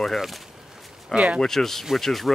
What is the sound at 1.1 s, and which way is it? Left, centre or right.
Speech, right.